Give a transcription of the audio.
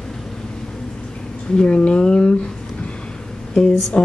Your name is